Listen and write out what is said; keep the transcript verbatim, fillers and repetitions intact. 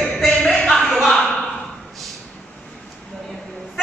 Teme a Jehová.